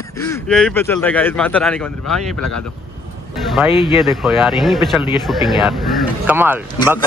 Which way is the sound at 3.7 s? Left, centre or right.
Centre.